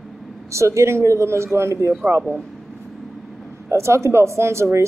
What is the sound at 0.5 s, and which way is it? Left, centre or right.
A woman's voice, right.